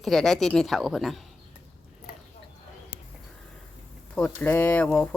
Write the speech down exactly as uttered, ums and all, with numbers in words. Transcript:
ที่ได้ติดไม่เถาพุ่นนะ พดแล้วบ่.